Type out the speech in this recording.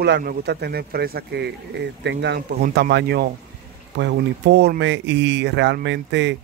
Me gusta tener fresas que tengan pues un tamaño pues uniforme y realmente.